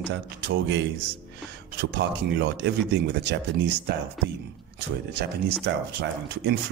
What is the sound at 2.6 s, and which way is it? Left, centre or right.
Speech, right.